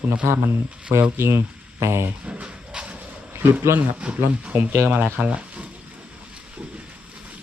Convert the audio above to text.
คุณภาพมันเวลจริงแต่ หลุดล่นครับหลุดล่นผมเจอมาหลายคันละ